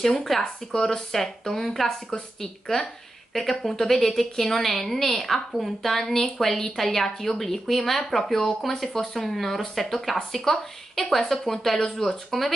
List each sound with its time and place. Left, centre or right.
0.0 s a woman's voice: centre
1.9 s a woman's voice: left
2.4 s a woman's voice: centre